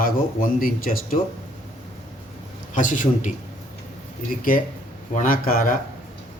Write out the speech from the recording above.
ಹಾಗೂ 1 ಇಂಚಷ್ಟು ಹಸಿ ಶುಂಠಿ. ಇದಕ್ಕೆ ಒಣ ಖಾರ.